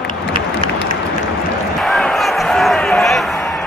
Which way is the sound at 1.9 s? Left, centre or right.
Centre.